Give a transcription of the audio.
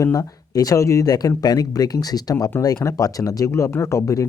না। এছাড়াও যদি দেখেন, panic breaking system আপনারা এখানে পাচ্ছেন না, যেগুলো আপনারা টপ ভেরিয়েন্ট।